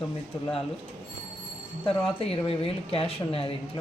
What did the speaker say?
9 తులాలు, తర్వాత 20,000 క్యాష్ ఉన్నది ఇంట్లో.